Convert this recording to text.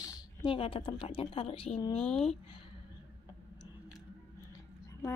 Ini kata tempatnya taruh sini. Sama.